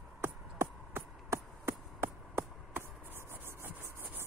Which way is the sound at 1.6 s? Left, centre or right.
Right.